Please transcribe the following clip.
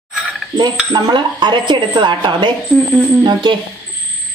ദേ നമ്മൾ അരച്ചെടുത്തതാട്ടോ. അതെ നോക്കിയേ.